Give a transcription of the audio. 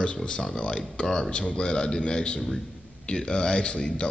First one sounded like garbage. I'm glad I didn't actually